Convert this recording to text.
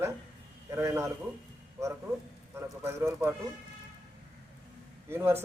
24 వరకు మనకు 10 రోజుల పాటు యూనివర్సల్.